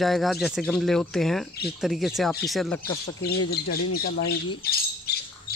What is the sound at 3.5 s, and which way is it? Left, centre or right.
Speech, left.